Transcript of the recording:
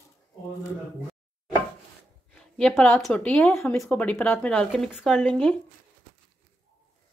ये परात छोटी है, हम इसको बड़ी परात में डाल के मिक्स कर लेंगे।